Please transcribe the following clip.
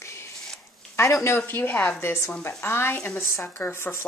I don't know if you have this one, but I am a sucker for